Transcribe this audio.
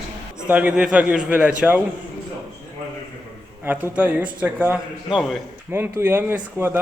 Stary dyfer już wyleciał, a tutaj już czeka nowy. Montujemy, składamy.